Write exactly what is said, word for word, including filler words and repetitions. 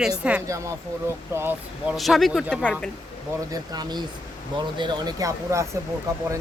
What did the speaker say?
Dress, হ্যাঁ। জামা, ফোরক, top, বড়দের সবই করতে পারবেন। বড়দের কামিজ, বড়দের অনেকে আপুরা আছে বোরকা পরেন।